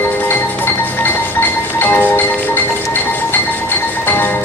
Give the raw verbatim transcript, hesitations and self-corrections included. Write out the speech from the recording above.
(no speech)